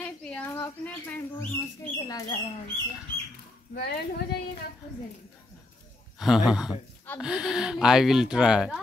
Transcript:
नहीं पिया, हम अपने पानि बहुत मुश्किल से ला जा रहा छी। वायरल हो जाइएगा कुछ दिन। अब 2 दिन में। I will try.